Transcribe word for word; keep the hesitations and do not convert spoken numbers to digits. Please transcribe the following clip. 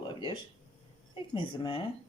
Olabilir. Pekmezimi.